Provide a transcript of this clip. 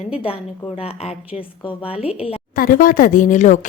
దాన్ని కూడా యాడ్ చేసుకోవాలి. ఇలా తర్వాత దీనిలోకి.